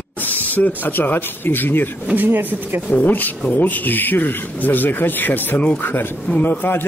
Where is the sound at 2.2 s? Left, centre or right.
Right.